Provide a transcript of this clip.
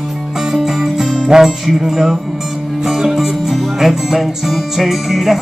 Want you to know that man to take you down.